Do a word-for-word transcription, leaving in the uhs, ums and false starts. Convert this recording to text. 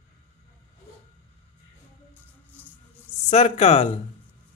Circle.